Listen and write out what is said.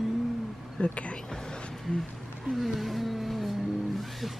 Okay.